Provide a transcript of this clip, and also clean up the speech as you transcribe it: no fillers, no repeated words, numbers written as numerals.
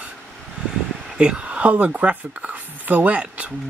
A holographic Floette.